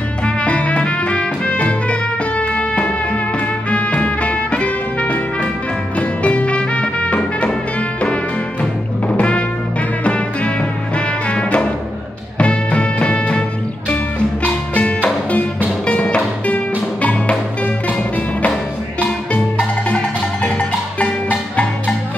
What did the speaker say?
(no speech)